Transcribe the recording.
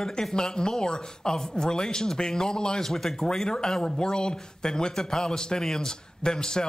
If not more, of relations being normalized with the greater Arab world than with the Palestinians themselves.